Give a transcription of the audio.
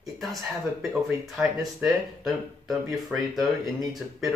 It does have a bit of a tightness there. Don't be afraid though. It needs a bit